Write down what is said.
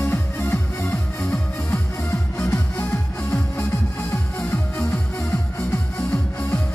(no speech)